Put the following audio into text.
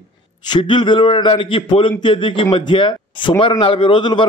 Schedule వెలువడడానికి polling తేదీకి మధ్య సుమారు 40 రోజుల వరకు.